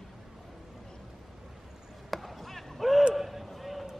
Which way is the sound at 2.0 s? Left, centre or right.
Centre.